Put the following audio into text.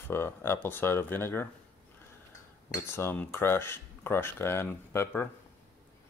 Apple cider vinegar with some crushed cayenne pepper.